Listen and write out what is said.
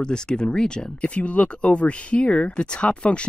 this given region. If you look over here, the top function